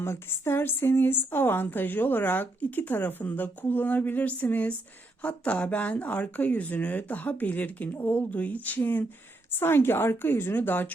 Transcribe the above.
İsterseniz avantajı olarak iki tarafını da kullanabilirsiniz. Hatta ben arka yüzünü daha belirgin olduğu için sanki arka yüzünü daha çok